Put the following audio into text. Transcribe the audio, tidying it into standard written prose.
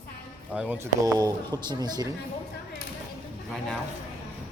I want to go Ho Chi Minh City. Right now?